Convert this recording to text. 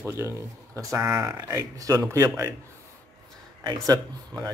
ព្រោះយើងរក្សាឯកជនភាពឯកសិទ្ធិហ្នឹងហើយ។